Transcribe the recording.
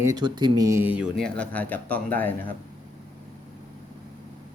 ชุดที่มีอยู่เนี่ยราคาจับต้องได้นะครับ